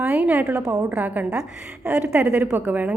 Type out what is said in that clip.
ഫൈനായിട്ടുള്ള powder ആക്കണ്ട, ഒരു തരിതരിപ്പൊക്കെ വേണം.